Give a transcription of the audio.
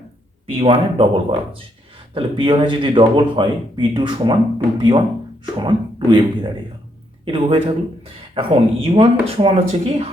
P ওয়ানের double করা হচ্ছে। তাহলে পি ওয়ানে যদি ডবল হয়, পি টু সমান two P one সমান টু এমভি দাঁড়িয়ে গেল। এটুকু হয়ে থাকলো। এখন ই ওয়ান সমান হচ্ছে কি?